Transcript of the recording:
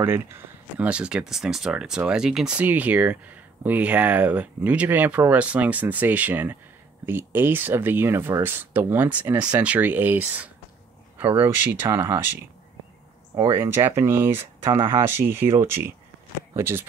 And let's just get this thing started. So as you can see here, we have New Japan Pro Wrestling sensation, the ace of the universe, the once-in-a-century ace, Hiroshi Tanahashi. Or in Japanese, Tanahashi Hirochi, which is